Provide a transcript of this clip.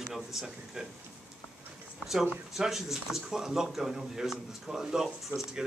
Of the second pin. So actually there's quite a lot going on here, isn't there? There's quite a lot for us to get.